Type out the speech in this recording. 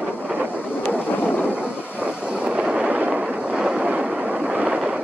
(no speech)